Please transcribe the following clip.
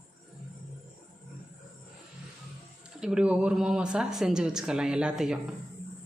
இப்படி ஒவ்வொரு மோமோஸாக செஞ்சு வச்சுக்கலாம் எல்லாத்தையும்.